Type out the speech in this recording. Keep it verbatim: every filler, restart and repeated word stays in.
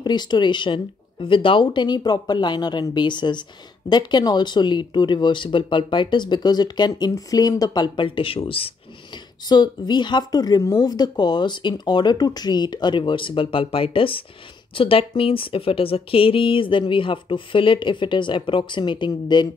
Restoration without any proper liner and bases, that can also lead to reversible pulpitis because it can inflame the pulpal tissues. So we have to remove the cause in order to treat a reversible pulpitis. So that means if it is a caries, then we have to fill it. If it is approximating then